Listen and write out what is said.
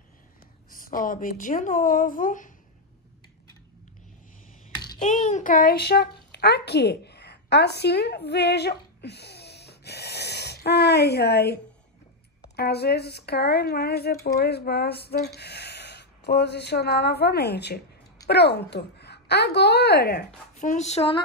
Sobe de novo. E encaixa aqui. Assim, vejam. Ai, ai. Às vezes cai, mas depois basta posicionar novamente. Pronto. Agora funciona.